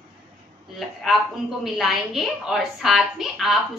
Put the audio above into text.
आप उनको मिलाएंगे और साथ में आप।